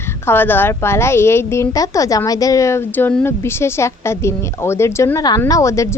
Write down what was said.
খাওয়া দাওয়ার পালা। এই দিনটা তো জামাইদের জন্য বিশেষ একটা দিন, ওদের জন্য রান্না, ওদের।